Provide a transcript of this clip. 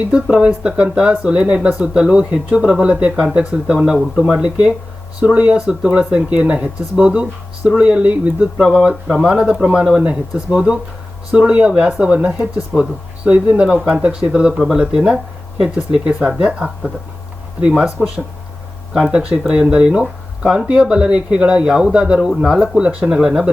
ವಿದ್ಯುತ್ ಪ್ರವಹಿಸ್ತಕ್ಕಂಥ ಸೊಲೆನೈಡ್ನ ಸುತ್ತಲೂ ಹೆಚ್ಚು ಪ್ರಬಲತೆಯ ಕಾಂತಕ್ಷೇತ್ರವನ್ನು ಉಂಟು ಮಾಡಲಿಕ್ಕೆ ಸುರುಳಿಯ ಸುತ್ತುಗಳ ಸಂಖ್ಯೆಯನ್ನು ಹೆಚ್ಚಿಸಬಹುದು. ಸುರುಳಿಯಲ್ಲಿ ವಿದ್ಯುತ್ ಪ್ರಮಾಣದ ಪ್ರಮಾಣವನ್ನು ಹೆಚ್ಚಿಸಬಹುದು. ಸುರುಳಿಯ ವ್ಯಾಸವನ್ನು ಹೆಚ್ಚಿಸಬಹುದು. ಸೊ ಇದರಿಂದ ನಾವು ಕಾಂತಕ್ಷೇತ್ರದ ಪ್ರಬಲತೆಯನ್ನು ಹೆಚ್ಚಿಸಲಿಕ್ಕೆ ಸಾಧ್ಯ ಆಗ್ತದೆ. 3 marks question. ಕಾಂತಕ್ಷೇತ್ರ ಎಂದರೇನು? ಕಾಂತೀಯ ಬಲರೇಖೆಗಳ ಯಾವುದಾದರೂ ನಾಲ್ಕು ಲಕ್ಷಣಗಳನ್ನು.